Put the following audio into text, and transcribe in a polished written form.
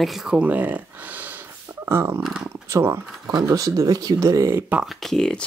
Che come insomma, quando si deve chiudere i pacchi.